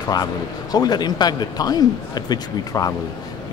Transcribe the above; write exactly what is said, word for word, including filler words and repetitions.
Travel? How will that impact the time at which we travel?